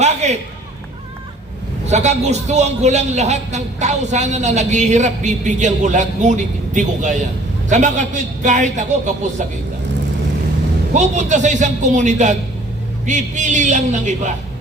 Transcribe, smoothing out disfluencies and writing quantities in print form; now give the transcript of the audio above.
Bakit? Sa kagustuhan ko lang lahat ng tao sana na naghihirap, bibigyan ko lahat, ngunit hindi ko kaya. Sa makatwid, kahit ako, kapos sa kita. Pupunta sa isang komunidad, pipili lang ng iba.